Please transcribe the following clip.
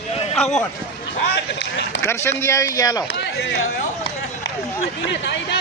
કરશનજી આવી ગયા, હાલો.